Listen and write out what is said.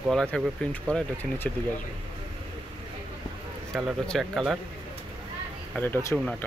গলায় থাকবে প্রিন্ট করা, এটা হচ্ছে নিচের দিকে আসবে। স্যালাড হচ্ছে এক কালার, আর এটা হচ্ছে ওড়নাটা।